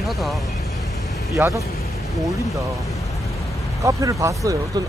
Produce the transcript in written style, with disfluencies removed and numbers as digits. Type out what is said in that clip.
하다. 이 야자수 어울린다. 카페를 봤어요. 어떤.